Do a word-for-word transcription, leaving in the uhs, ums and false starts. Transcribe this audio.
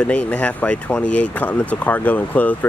An eight and a half by twenty-eight Continental Cargo enclosed.